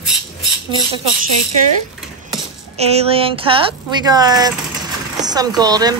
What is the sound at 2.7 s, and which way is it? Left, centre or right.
A woman's voice, centre.